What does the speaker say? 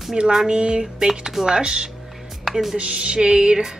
Milani Baked Blush in the shade